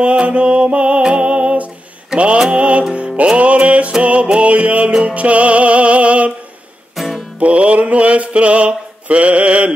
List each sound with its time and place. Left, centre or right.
0.0 s music: right
2.1 s mantra: right
2.5 s music: right
7.0 s music: centre
7.3 s music: right